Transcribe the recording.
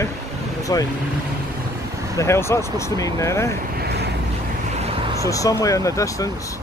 I was like, the hell's that supposed to mean then, eh? So somewhere in the distance,